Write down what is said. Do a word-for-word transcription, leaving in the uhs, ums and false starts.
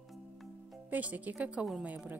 beş dakika kavurmaya bırakıyorum.